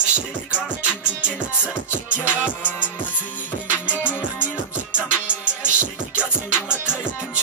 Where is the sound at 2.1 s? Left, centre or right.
Left.